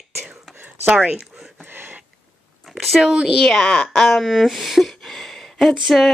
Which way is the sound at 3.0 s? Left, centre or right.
Centre.